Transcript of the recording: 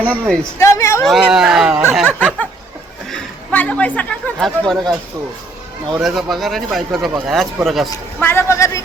घेणार नाहीस. तर मी आवरून घेतलं. माझा पैसा का खर्च करू? हाच फरक असतो, नवऱ्याचा पगार आणि बायकोचा पगार, हाच फरक असतो. माझा पगार मी.